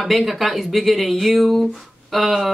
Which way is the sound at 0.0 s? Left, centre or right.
Centre.